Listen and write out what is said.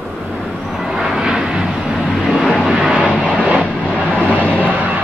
(no speech)